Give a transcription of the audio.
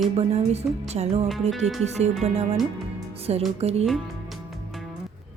બનાવીશું. ચાલો આપણે તીખી સેવ બનાવવાનું શરૂ કરીએ.